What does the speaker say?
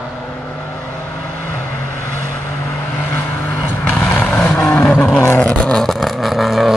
(no speech)